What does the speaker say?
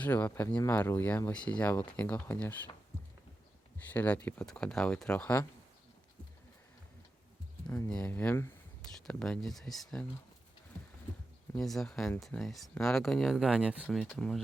Żyła pewnie maruje, bo siedziały obok niego, chociaż się lepiej podkładały trochę. No nie wiem, czy to będzie coś z tego. Niezachętne jest. No ale go nie odgania w sumie, to może.